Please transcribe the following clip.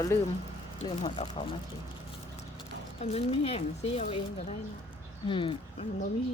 ลืมฮอดเอาเขามาสิ คันมันมีแฮงสิเอาเองก็ได้เนาะ มันบ่มี